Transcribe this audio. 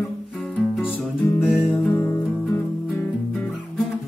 Sonho meu.